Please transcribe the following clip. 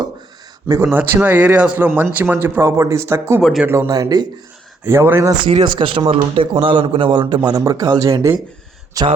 మీకు నచ్చిన ఏరియాస్లో మంచి మంచి ప్రాపర్టీస్ తక్కువ బడ్జెట్లో ఉన్నాయండి. ఎవరైనా సీరియస్ కస్టమర్లు ఉంటే, కొనాలనుకునే వాళ్ళు ఉంటే మా నెంబర్కి కాల్ చేయండి. చాలా.